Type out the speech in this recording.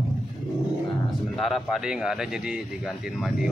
Nah, sementara Pade nggak ada, jadi digantiin Madi.